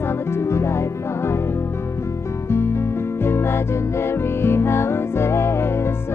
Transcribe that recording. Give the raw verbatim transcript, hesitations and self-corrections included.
Solitude I find imaginary houses.